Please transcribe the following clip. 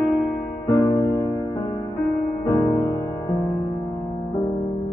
(no speech)